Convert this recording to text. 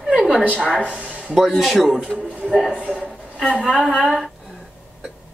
I didn't go in the shower. But you should.